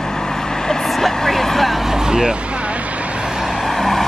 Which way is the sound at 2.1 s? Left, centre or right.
Right.